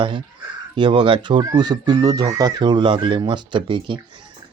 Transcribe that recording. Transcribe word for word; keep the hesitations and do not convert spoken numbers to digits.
आहे. हे बघा, छोटूस पिल्लू झोका खेळू लागले मस्तपैकी.